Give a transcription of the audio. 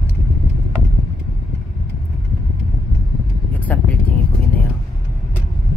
63빌딩이 보이네요.